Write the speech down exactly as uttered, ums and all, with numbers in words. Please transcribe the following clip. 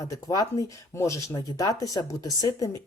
Адекватний, можеш наїдатися, бути ситим.